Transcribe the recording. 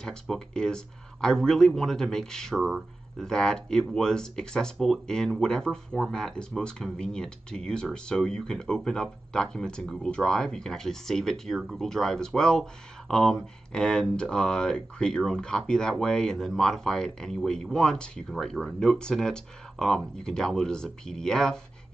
Textbook is I really wanted to make sure that it was accessible in whatever format is most convenient to users. So you can open up documents in Google Drive. You can actually save it to your Google Drive as well, and create your own copy that way, and then modify it any way you want. You can write your own notes in it. You can download it as a PDF.